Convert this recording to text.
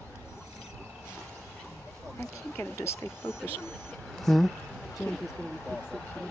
I can't get it to stay focused. Hmm?